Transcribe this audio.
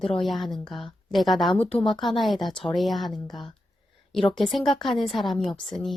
만들어야 하는가? 내가 나무 토막 하나에다 절해야 하는가? 이렇게 생각하는 사람이 없으니.